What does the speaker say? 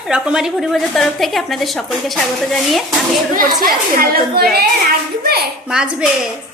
রকমারি ভুরিভোজের তরফ থেকে আপনাদের সকলকে স্বাগত জানিয়ে আমি শুরু করছি আজকে নতুন ব্লগ। মাজবে।